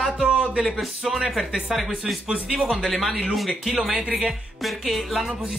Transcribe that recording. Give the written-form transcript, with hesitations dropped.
Delle persone per testare questo dispositivo con delle mani lunghe chilometriche, perché l'hanno posizionato.